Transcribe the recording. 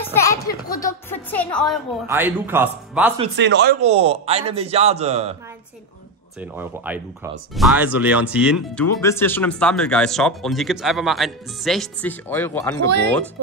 Apple-Produkt für 10 Euro. Ey, Lukas, was für 10 Euro? Eine Milliarde. Nein, 10 Euro. 10 Euro, ei Lukas. Also, Leontin, du bist hier schon im Stumble Guys Shop und hier gibt's einfach mal ein 60 Euro Angebot.